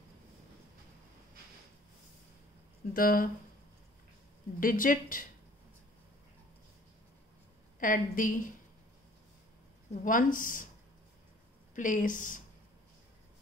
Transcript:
The digit at the ones place.